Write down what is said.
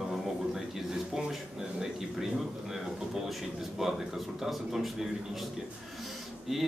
Могут найти здесь помощь, найти приют, получить бесплатные консультации, в том числе юридические. И